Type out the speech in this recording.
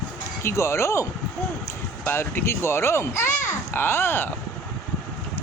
কি গরম পাউরুটি, কি গরম! আ।